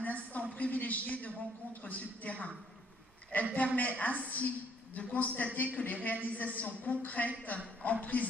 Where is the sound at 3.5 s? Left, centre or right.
Left.